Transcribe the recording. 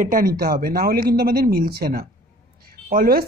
এটা নিতে হবে, না হলে কিন্তু আমাদের মিলছে না। অলওয়েজ।